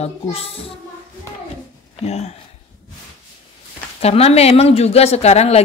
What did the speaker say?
Bagus. Ya. Karena memang juga sekarang lagi.